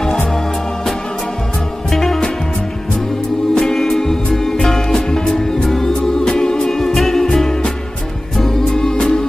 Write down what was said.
(no speech)